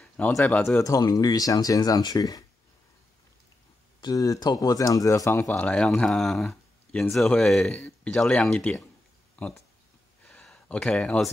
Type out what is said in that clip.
然后再把这个透明绿镶嵌上去，就是透过这样子的方法来让它颜色会比较亮一点。哦，OK，然后。